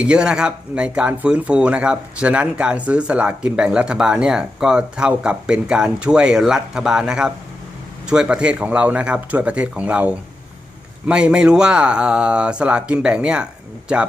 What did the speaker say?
เยอะนะครับในการฟื้นฟูนะครับ ฉะนั้นการซื้อสลากกินแบ่งรัฐบาลเนี่ยก็เท่ากับเป็นการช่วยรัฐบาลนะครับ ช่วยประเทศของเรานะครับ ช่วยประเทศของเรา ไม่รู้ว่า สลากกินแบ่งเนี่ยจะ